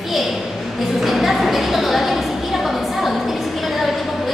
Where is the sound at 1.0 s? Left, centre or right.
Centre.